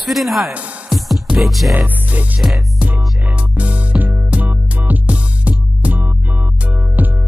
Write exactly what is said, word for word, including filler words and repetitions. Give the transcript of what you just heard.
Für den Hals. Bitches, Bitches, Bitches.